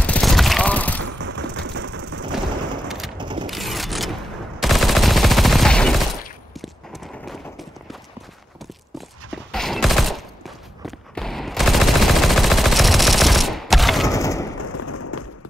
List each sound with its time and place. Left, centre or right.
0.0 s fusillade: centre
1.2 s vehicle: right
3.2 s mechanisms: centre
3.4 s machine gun: centre
6.6 s a sound: centre
9.5 s fusillade: centre
14.0 s splinter: centre
14.6 s a sound: left